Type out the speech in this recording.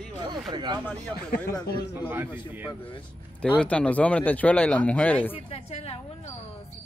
María, pero él lo dijo así un par de veces. ¿Te gustan los hombres, Tachuela, y las mujeres? Si Tachuela uno.